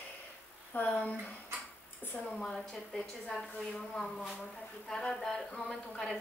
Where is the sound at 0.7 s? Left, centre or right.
Left.